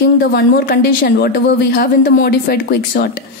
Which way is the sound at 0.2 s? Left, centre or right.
Left.